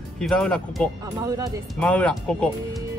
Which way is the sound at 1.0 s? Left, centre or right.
Centre.